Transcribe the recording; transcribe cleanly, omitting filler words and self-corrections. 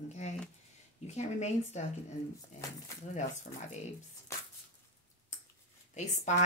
Okay? You can't remain stuck. And what else for my babes? They spy.